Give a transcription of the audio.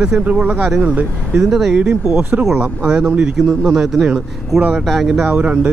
Centre പോലുള്ള കാര്യങ്ങളുണ്ട്. ഇതിന്റെ റൈഡിങ് പോസ്ചർ കൊള്ളാം, അതായത് നമ്മൾ ഇരിക്കുന്നത് നന്നായി തന്നെയാണ്. കൂടാതെ ടാങ്കിന്റെ ആ ഒരു രണ്ട്